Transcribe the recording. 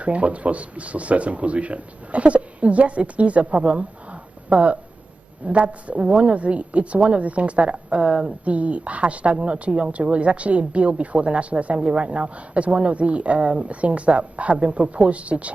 For certain positions. Okay, so yes, it is a problem, but that's it's one of the things that the hashtag Not Too Young to Rule is actually a bill before the National Assembly right now. It's one of the things that have been proposed to